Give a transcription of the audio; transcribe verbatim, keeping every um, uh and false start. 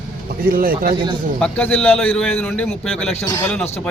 పక్క జిల్లాలో ఎకరానికి ఎంత ఇస్తున్నారు? పక్క జిల్లాలో ఇరవై ఐదు నుండి ముప్పై ఒక లక్షల రూపాయలు నష్టపరిహారం.